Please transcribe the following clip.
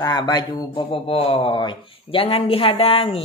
Baju BoBoiBoy. Jangan dihadangi.